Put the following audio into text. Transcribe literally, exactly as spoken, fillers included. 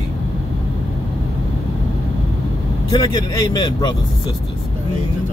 Can I get an amen, brothers and sisters?